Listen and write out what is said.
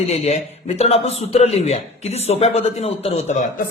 दिलेली आहे. मित्रांनो, आपण सूत्र लिहूया. किती सोप्या पद्धतीने उत्तर होतं बघा. कसं.